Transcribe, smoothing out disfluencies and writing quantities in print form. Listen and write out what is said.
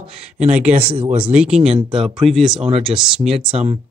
And I guess it was leaking, and the previous owner just smeared some.